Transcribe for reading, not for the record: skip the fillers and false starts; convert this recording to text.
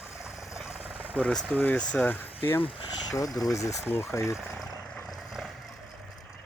Користуюся тим, що друзі слухають.